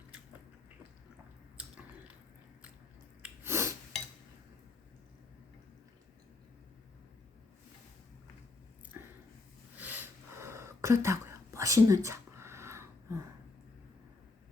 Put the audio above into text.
그렇다고요. 멋있는 차.